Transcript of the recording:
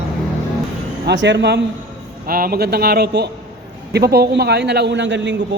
Sir, ma'am, magandang araw po. Di pa po ako kumakain, alauna hanggang linggo po.